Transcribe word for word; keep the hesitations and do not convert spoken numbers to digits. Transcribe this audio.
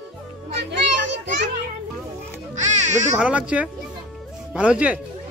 একটু ভালো লাগছে, ভালো হচ্ছে।